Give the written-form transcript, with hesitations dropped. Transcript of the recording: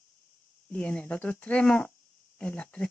Y en el otro extremo, en las tres